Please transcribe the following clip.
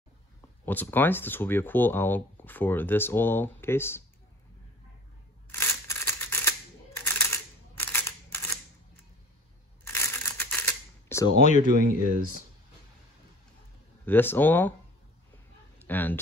What's up guys, this will be a cool owl for this OLOL case. So all you're doing is this OLOL and